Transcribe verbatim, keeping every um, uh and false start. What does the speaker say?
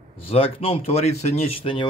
За окном творится нечто невозможное.